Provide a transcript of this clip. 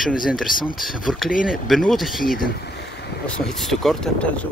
Is interessant voor kleine benodigdheden. Als je nog iets tekort hebt en zo.